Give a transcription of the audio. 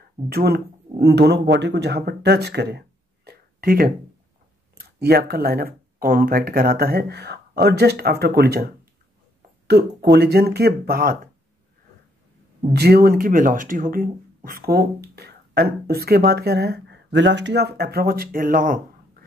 जो उन दोनों बॉडी को जहां पर टच करे, ठीक है, ये आपका line of contact कराता है। और just after collision, तो कोलिजन के बाद जो उनकी वेलोसिटी होगी उसको, एंड उसके बाद क्या रहा है, velocity of approach along.